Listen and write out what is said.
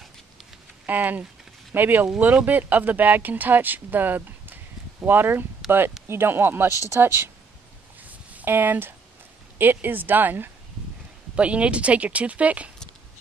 And maybe a little bit of the bag can touch the water, but you don't want much to touch. And it is done. But you need to take your toothpick.